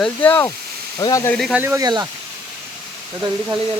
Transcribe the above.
जल्दी आओ. हो, या दगडी खाली बघ, गेला त्या दगडी खाली गेला.